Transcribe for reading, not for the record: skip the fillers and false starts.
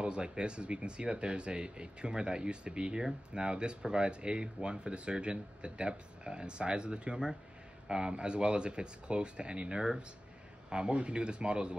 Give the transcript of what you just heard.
Like this is we can see that there's a tumor that used to be here. Now this provides one for the surgeon, the depth and size of the tumor, as well as if it's close to any nerves. What we can do with this model as